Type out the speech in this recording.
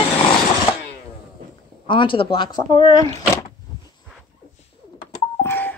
Onto the black flower.